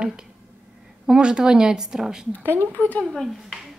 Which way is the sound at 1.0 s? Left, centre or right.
Centre.